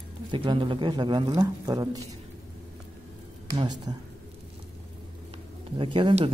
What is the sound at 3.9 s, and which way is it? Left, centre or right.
Speech, centre.